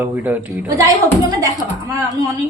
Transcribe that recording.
20 টাকা টিকিট। ও যাই হোক, তুমি আমাকে দেখাবা। আমি অনেক।